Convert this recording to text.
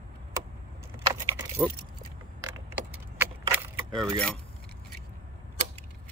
Oh, there we go.